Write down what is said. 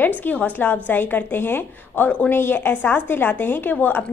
की हौसला अफजाई करते हैं और उन्हें ये एहसास दिलाते हैं कि वो अपनी।